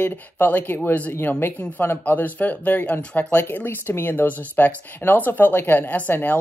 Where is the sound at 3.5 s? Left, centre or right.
Left.